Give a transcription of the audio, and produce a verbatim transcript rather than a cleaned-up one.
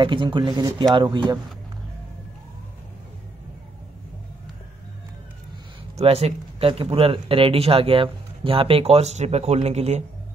Packaging खुलने के लिए तैयार हो गई है अब। तो ऐसे करके पूरा रेडिश आ गया है। अब यहाँ पे एक और स्ट्रिप है खोलने के लिए।